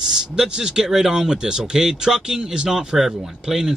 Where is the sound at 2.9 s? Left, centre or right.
Centre.